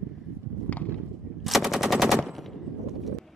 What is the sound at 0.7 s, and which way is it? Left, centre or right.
Clip-clop, left.